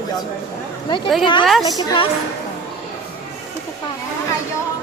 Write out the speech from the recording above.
Lấy cái glass. Lấy cái glass. Lấy cái glass.